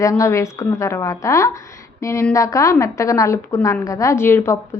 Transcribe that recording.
విధంగా వేసుకున్న తర్వాత నేను ఇందాక మెత్తగా నలుపుకున్నాను కదా జీడిపప్పు.